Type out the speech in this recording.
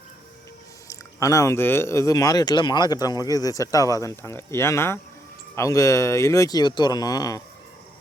ஆனால் வந்து இது மார்க்கெட்டில் மாலை கட்டுறவங்களுக்கு இது செட் ஆகாதுன்ட்டாங்க. ஏன்னா அவங்க இழுவைக்கு ஒத்து வரணும்.